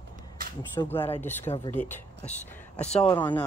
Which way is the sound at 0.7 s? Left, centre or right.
Centre.